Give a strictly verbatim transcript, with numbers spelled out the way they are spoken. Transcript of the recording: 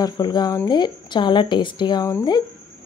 కలర్ఫుల్గా ఉంది, చాలా టేస్టీగా ఉంది.